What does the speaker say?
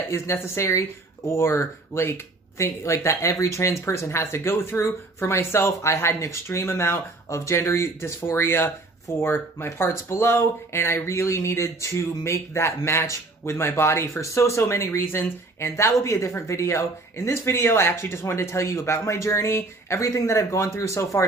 Is necessary or like thing like that every trans person has to go through. For myself, I had an extreme amount of gender dysphoria for my parts below, and I really needed to make that match with my body for so many reasons, and that will be a different video. In this video, I actually just wanted to tell you about my journey, everything that I've gone through so far.